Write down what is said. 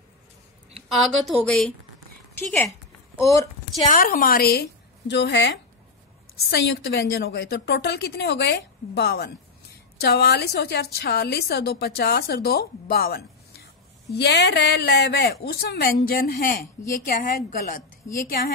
आगत हो गए, ठीक है, और 4 हमारे जो है संयुक्त व्यंजन हो गए। तो टोटल कितने हो गए? 52। 44 और 4 46 और 2 50 और 2 52। ये र ल व ऊष्म व्यंजन है, ये क्या है? गलत। ये क्या है?